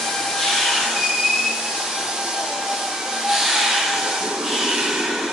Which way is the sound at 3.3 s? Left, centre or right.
Centre.